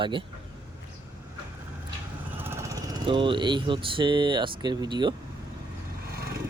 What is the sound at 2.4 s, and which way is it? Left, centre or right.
Speech, centre.